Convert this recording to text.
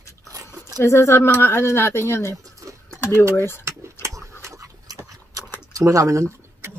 Isa sa mga ano natin yun eh. Viewers. Ano sabi nun?